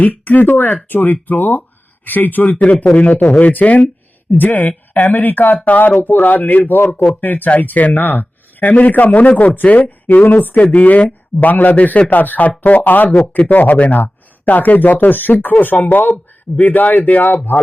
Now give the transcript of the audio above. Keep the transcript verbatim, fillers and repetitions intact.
বিকৃত এক চরিত্র, সেই চরিত্রে পরিণত হয়েছেন যে আমেরিকা তার উপর আর নির্ভর করতে চাইছে না। আমেরিকা মনে করছে ইউনুসকে দিয়ে বাংলাদেশে তার স্বার্থ আর রক্ষিত হবে না, তাকে যত শীঘ্র সম্ভব বিদায় দেয়া ভালো।